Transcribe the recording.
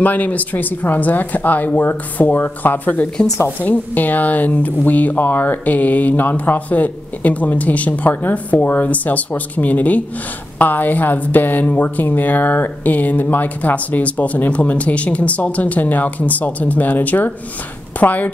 My name is Tracy Kronzak. I work for Cloud for Good Consulting, and we are a nonprofit implementation partner for the Salesforce community. I have been working there in my capacity as both an implementation consultant and now consultant manager. Prior